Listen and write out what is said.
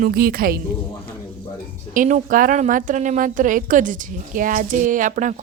ઘી ખાઈને. એનું કારણ માત્ર ને માત્ર એક જ છે કે આજે આપણા.